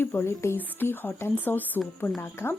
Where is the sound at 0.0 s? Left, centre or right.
Left.